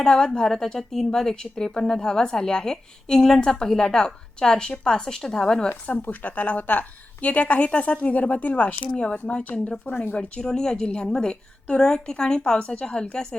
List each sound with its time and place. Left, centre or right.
0.0 s a woman's voice: centre
5.9 s a woman's voice: left
8.9 s a woman's voice: centre
9.8 s speech: left
10.2 s a woman's voice: centre